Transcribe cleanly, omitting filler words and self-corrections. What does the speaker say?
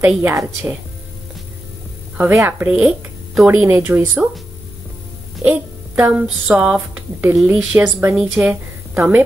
તૈયાર છે. હવે આપણે એક તોડીને જોઈશું. એકદમ સોફ્ટ, ડિલિશિયસ બની છે. તમે